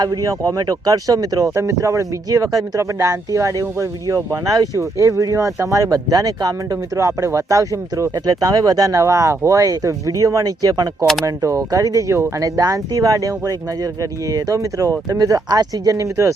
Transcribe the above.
આ વિડીયો કોમેન્ટો કરશો મિત્રો, તો મિત્રો આપણે બીજી વખત મિત્રો આપણે દાંતીવાડા ડેમ ઉપર વિડીયો બનાવીશું. એ વિડીયોમાં તમારે બધાને કોમેન્ટો મિત્રો આપણે બતાવશું મિત્રો. એટલે તમે બધા નવા હોય તો વિડીયોમાં નીચે પણ કોમેન્ટો કરી દેજો. અને દાંતીવાડા ડેમ ઉપર એક નજર કરીએ તો મિત્રો આ સિઝનની મિત્રો.